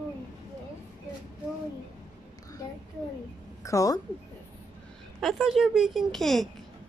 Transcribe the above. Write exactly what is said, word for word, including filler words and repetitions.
Cone? I thought you were baking cake.